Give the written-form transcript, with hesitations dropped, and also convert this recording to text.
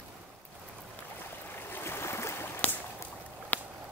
(no speech)